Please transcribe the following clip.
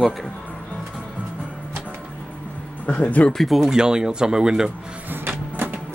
Looking. There were people yelling outside my window.